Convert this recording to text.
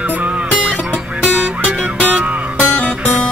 (no speech)